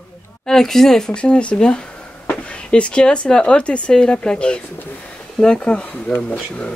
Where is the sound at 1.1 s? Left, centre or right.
Left.